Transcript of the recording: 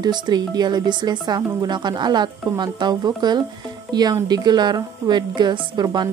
Industri, dia lebih selesa menggunakan alat pemantau vokal yang digelar wedges.